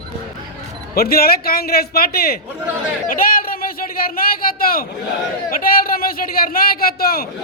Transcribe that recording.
వర్ధిల్లాలి కాంగ్రెస్ పార్టీ. పటేల్ రమేష్ రెడ్డి గారి నాయకత్వం, పటేల్ రమేష్ రెడ్డి గారి నాయకత్వం.